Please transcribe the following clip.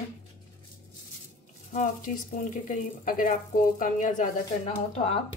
Half tea spoon के करीब, अगर आपको कम या ज़्यादा करना हो तो आप।